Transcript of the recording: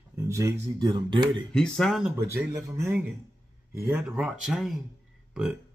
And Jay-Z did him dirty. He signed him, but Jay left him hanging. He had the rock chain, but